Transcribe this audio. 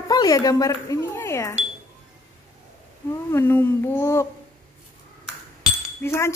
Apa ya gambar ininya ya? Oh, menumbuk. Bisa.